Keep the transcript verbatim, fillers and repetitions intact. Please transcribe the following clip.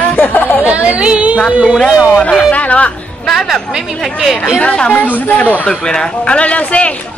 นัดรู้แน่นอนอะ ได้แล้วอ่ะ ได้แบบไม่มีแพ็กเกจอะ นี่ถ้าชาไม่รู้ที่ไปกระโดดตึกเลยนะ เอาเร็วๆสิ